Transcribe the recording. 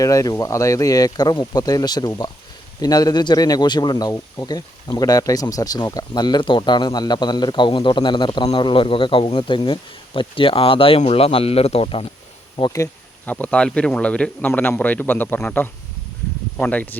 രൂപ, അതായത് ഏക്കർ 37 ലക്ഷം രൂപ. പിന്നെ അതിലതിൽ ചെറിയ നെഗോഷ്യബിൾ ഉണ്ടാവും. ഓക്കെ, നമുക്ക് ഡയറക്റ്റായി സംസാരിച്ച് നോക്കാം. നല്ലൊരു തോട്ടാണ്. അപ്പോൾ നല്ലൊരു കവുങ്ങും തോട്ടം നിലനിർത്തണം എന്നുള്ളവർക്കൊക്കെ കവുങ്ങ് തെങ്ങ് പറ്റിയ ആദായമുള്ള നല്ലൊരു തോട്ടാണ്. ഓക്കെ, അപ്പോൾ താല്പര്യമുള്ളവർ നമ്മുടെ നമ്പറുമായിട്ട് ബന്ധപ്പെടണം കേട്ടോ, കോൺടാക്റ്റ്.